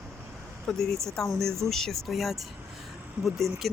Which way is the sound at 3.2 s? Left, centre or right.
Centre.